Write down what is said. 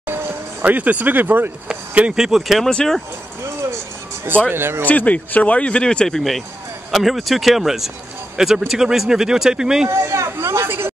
Are you specifically getting people with cameras here? Excuse me, sir, why are you videotaping me? I'm here with two cameras. Is there a particular reason you're videotaping me?